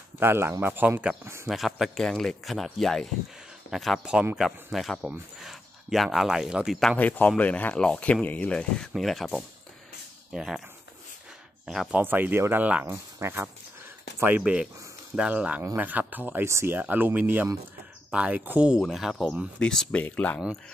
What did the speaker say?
ด้านหลังมาพร้อมกับนะครับตะแกรงเหล็กขนาดใหญ่ นะครับ พร้อมกับนะครับผม ยางอะไหล่เราติดตั้งให้พร้อมเลยนะฮะหล่อเข้มอย่างนี้เลยนี่นะครับผม เนี่ยฮะ นะครับพร้อมไฟเลี้ยวด้านหลังนะครับ ไฟเบรกด้านหลังนะครับท่อไอเสียอลูมิเนียมปลายคู่นะครับผมดิสเบรกหลัง